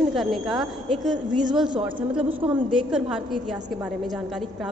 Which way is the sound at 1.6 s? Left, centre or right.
Centre.